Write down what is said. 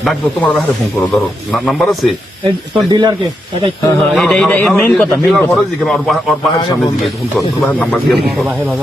ডাক দাও, তোমার বাইরে ফোন করো, ধরো নাম্বার আছে। তোর ডিলার কে? এটা মেইন কথা, মেইন কথা। পরে জিজ্ঞেস, ওর বাহের সামনে জিজ্ঞেস ফোন করো, তোর বাহের নাম্বার দিয়ে ফোন করো।